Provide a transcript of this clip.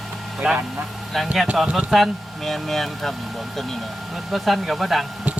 ไปดันนะ ดังแค่ตอนรถสั้น แมนแมนครับนี่บวมตัวนี้เนี่ย รถบ่สั้นกับว่าดัง